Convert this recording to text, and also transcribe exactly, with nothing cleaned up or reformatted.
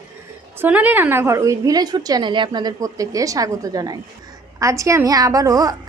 সোনালী রান্নাঘর with village food চ্যানেলে আপনাদের প্রত্যেককে স্বাগত জানাই। আজকে আমি আবারও